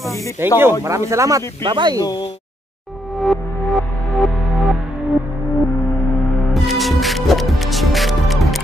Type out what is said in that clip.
Thank you. Maraming salamat. Bye-bye.